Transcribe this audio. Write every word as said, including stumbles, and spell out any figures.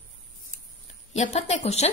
ಎಪ್ಪತ್ತನೇ ಕ್ವಶನ್.